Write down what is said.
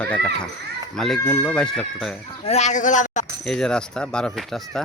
টাকা কাঠা, মালিক মূল্য 22 লক্ষ টাকা। এই যে রাস্তা, 12 ফিট রাস্তা।